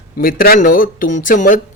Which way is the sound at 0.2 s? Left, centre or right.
Left.